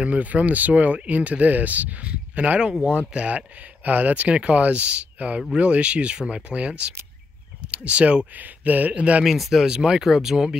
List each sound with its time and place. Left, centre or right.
0.0 s speech: right
9.2 s speech: centre